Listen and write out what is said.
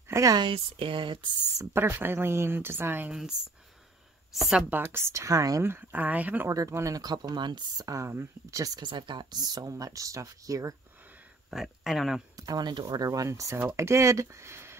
Hi guys, it's Butterfly Lane Designs sub box time. I haven't ordered one in a couple months, just because I've got so much stuff here. But I don't know, I wanted to order one, so I did.